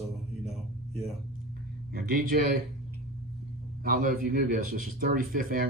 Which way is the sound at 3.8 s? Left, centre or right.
Right.